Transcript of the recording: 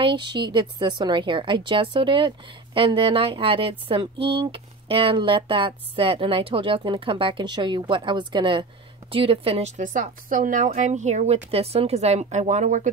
My sheet, it's this one right here. I gessoed it and then I added some ink and let that set, and I told you I was going to come back and show you what I was going to do to finish this off. So now I'm here with this one because I want to work with